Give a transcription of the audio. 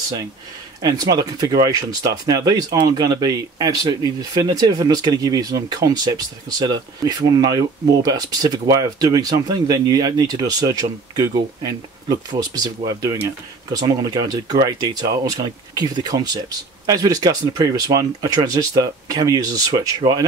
And some other configuration stuff. Now these aren't going to be absolutely definitive. I'm just going to give you some concepts to consider. If you want to know more about a specific way of doing something, then you need to do a search on Google and look for a specific way of doing it, because I'm not going to go into great detail. I'm just going to give you the concepts. As we discussed in the previous one, a transistor can be used as a switch, right? In